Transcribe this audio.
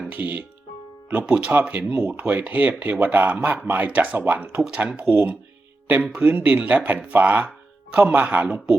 นที หลวงปู่ชอบเห็นหมู่ทวยเทพเทวดามากมายจากสวรรค์ทุกชั้นภูมิ เต็มพื้นดินและแผ่นฟ้า เข้ามาหาหลวงปู่